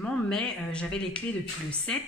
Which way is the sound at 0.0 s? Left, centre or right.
Centre.